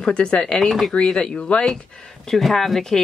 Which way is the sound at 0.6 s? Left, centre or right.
Centre.